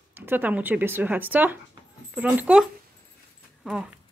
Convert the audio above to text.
Co tam u ciebie słychać, co? W porządku? O.